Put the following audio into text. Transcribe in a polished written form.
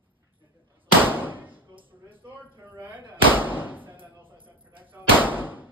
So goes to this door, turn right, and and also I said protection.